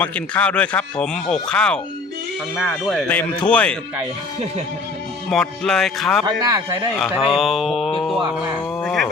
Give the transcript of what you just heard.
มากินข้าวด้วยครับ ผมโอกข้าว ข้างหน้าด้วย เต็มถ้วย ไก่ หมดเลยครับ ข้างหน้าใส่ได้ โอ้โห 6 7ตัวข้างหน้า